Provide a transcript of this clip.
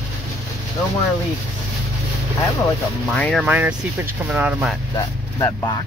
No more leaks. I have a minor seepage coming out of that box.